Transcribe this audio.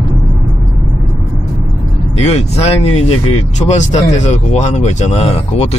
이거 사장님이 이제 그 초반 스타트에서 그거 하는 거 있잖아. 그것도.